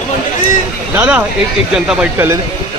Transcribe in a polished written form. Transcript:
दादा, एक एक जनता बाइट कर लेते।